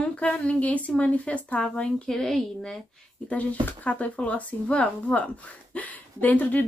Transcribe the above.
Nunca ninguém se manifestava em querer ir, né? Então a gente catou e falou assim, vamos, vamos. Dentro de